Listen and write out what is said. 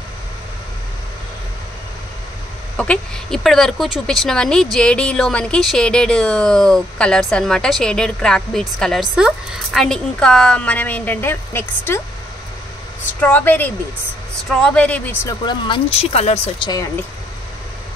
Okay, ఇప్పటి వరకు చూపించినవన్నీ జేడీలో మనకి షేడెడ్ కలర్స్ అనమాట, shaded crack beads colours. And ఇంకా మనం ఏంటంటే next strawberry beads. Strawberry బీడ్స్లో కూడా మంచి కలర్స్ వచ్చాయండి.